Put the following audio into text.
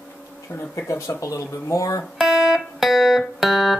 Turn our pickups up a little bit more.